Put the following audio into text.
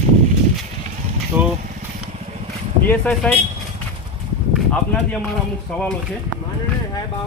તો પીએસઆઈ સાહેબ, આપનાથી અમારા અમુક સવાલો છે.